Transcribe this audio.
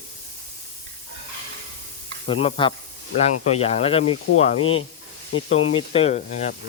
เพิ่นมาพับลังตัวอย่างแล้วก็มีขั้วมีตรงมิเตอร์นะครับ